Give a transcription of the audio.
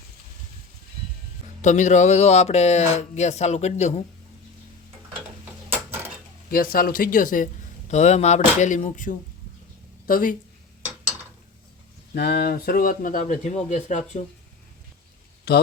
તો મિત્રો, હવે તો આપણે ગેસ ચાલુ કરી દઉં. ગેસ ચાલુ થઈ ગયો છે. તો હવે એમાં આપણે પેલી મૂકશું તવી. ના, શરૂઆતમાં તો આપણે ધીમો ગેસ રાખશું. તો.